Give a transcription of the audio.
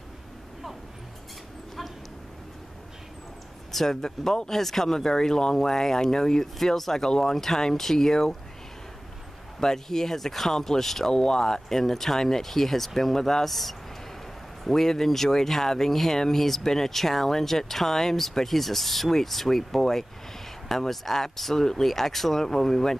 So Bolt has come a very long way. I know it feels like a long time to you, but he has accomplished a lot in the time that he has been with us. We have enjoyed having him. He's been a challenge at times, but he's a sweet, sweet boy and was absolutely excellent when we went.